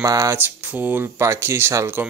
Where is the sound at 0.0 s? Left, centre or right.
Right.